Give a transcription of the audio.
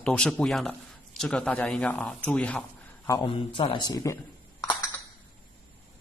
都是不一样的，这个大家应该注意好。好，我们再来写一遍。